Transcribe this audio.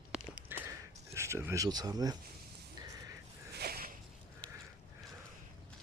Jeszcze wyrzucamy.